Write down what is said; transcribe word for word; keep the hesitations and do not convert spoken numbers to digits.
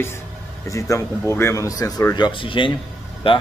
A gente estamos com um problema no sensor de oxigênio, tá?